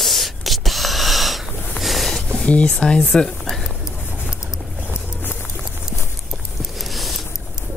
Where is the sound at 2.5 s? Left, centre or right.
Left.